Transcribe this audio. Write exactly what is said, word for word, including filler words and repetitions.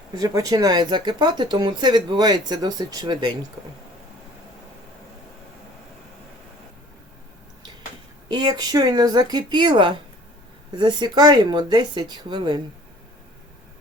Вже починає закипати, тому це відбувається досить швиденько. І як щойно закипіло, засікаємо десять хвилин.